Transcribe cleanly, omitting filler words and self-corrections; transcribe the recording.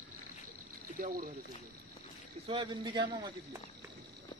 किती अवघड झालं सगळं. ते सोयाबीन बी घ्या मामा तिथले.